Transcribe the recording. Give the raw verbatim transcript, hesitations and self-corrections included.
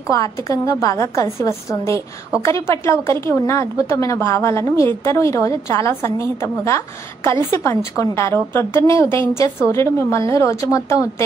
ఆర్థికంగా బాగా కలిసి వస్తుంది. ఒకరి పట్ల ఒకరికి ఉన్న అద్భుతమైన భావాలను మీరిద్దరూ ఈరోజు చాలా సన్నిహితముగా కలిసి పంచుకుంటారు. ప్రొద్దున్నే ఉదయించే సూర్యుడు మిమ్మల్ని రోజు మొత్తం.